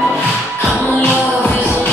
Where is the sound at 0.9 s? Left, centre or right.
Left.